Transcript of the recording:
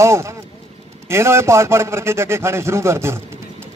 آؤ، ایہہ نہ ہوئے پاڑ پاڑ کر کے جگے کھانے شروع کر دیو۔